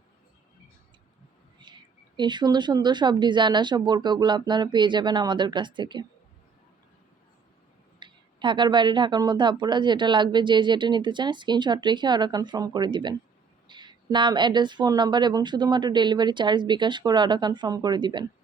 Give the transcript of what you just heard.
এই সুন্দর সুন্দর সব ডিজাইনার সব বোরকাগুলো আপনারা পেয়ে যাবেন আমাদের কাছ থেকে। ঢাকার বাইরে, ঢাকার মধ্যে আপুরা যেটা লাগবে, যে যেটা নিতে চান স্ক্রিনশট রেখে অর্ডার কনফার্ম করে দিবেন। নাম, address, phone number এবং শুধুমাত্র ডেলিভারি চার্জ বিকাশ করে অর্ডার কনফার্ম করে দিবেন।